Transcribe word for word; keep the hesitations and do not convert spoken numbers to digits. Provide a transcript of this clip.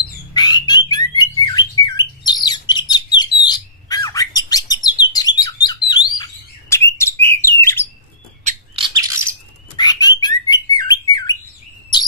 (no speech)